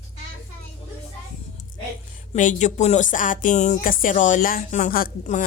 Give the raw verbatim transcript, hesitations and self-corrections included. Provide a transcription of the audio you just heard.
Medyo puno sa ating kaserola, mga, mga.